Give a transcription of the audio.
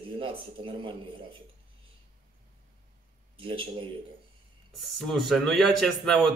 12 — это нормальный график для человека. Слушай, ну я честно вот.